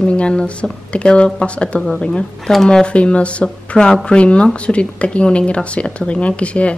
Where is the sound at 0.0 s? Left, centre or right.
Centre.